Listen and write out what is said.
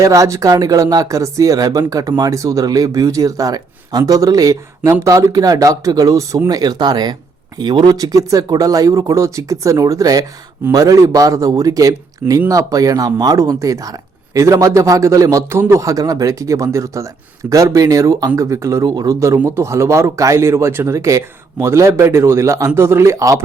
ರಾಜಕಾರಣಿಗಳನ್ನ ಕರೆಸಿ ribbon cut ಮಾಡಿಸುವುದರಲ್ಲಿ ಬ್ಯೂಜಿ ಇರ್ತಾರೆ. ಅಂಥದ್ರಲ್ಲಿ ನಮ್ಮ ತಾಲೂಕಿನ ಡಾಕ್ಟರ್ಗಳು ಸುಮ್ಮನೆ ಇರ್ತಾರೆ. ಇವರು ಚಿಕಿತ್ಸೆ ಕೊಡಲ್ಲ. ಇವರು ಕೊಡೋ ಚಿಕಿತ್ಸೆ ನೋಡಿದ್ರೆ ಮರಳಿ ಬಾರದ ಊರಿಗೆ ನಿನ್ನ ಪಯಣ ಮಾಡುವಂತೆ ಇದ್ದಾರೆ. ಇದರ ಮಧ್ಯಭಾಗದಲ್ಲಿ ಮತ್ತೊಂದು ಹಗರಣ ಬೆಳಕಿಗೆ ಬಂದಿರುತ್ತದೆ. ಗರ್ಭಿಣಿಯರು, ಅಂಗವಿಕಲರು, ವೃದ್ಧರು ಮತ್ತು ಹಲವಾರು ಕಾಯಿಲೆ ಇರುವ ಜನರಿಗೆ ಮೊದಲೇ ಬೆಡ್ ಇರುವುದಿಲ್ಲ. ಅಂಥದ್ರಲ್ಲಿ.